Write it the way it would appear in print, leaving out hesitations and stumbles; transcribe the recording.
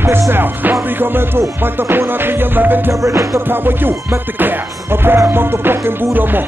Missile, I be coming through like the 49311, tearing up the power you met the cow. A bad motherfucking Buddha.